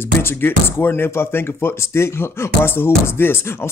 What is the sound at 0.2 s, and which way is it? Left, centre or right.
Speech, left.